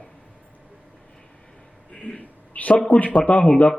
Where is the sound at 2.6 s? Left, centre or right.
Left.